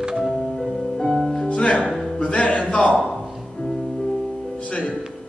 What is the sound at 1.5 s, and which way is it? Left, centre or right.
A man's voice, left.